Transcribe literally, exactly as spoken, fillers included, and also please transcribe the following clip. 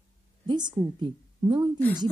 Desculpe, não entendi.